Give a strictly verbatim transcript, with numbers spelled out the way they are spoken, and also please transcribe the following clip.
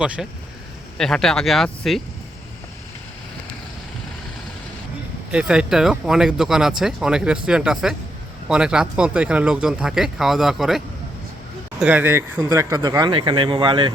বসে। এই হাটে আগে আসছি। এই সাইডটায়ও অনেক দোকান আছে, অনেক রেস্টুরেন্ট আছে, অনেক রাত পর্যন্ত এখানে লোকজন থাকে, খাওয়া দাওয়া করে। এক সুন্দর একটা দোকান, এখানে মোবাইলের।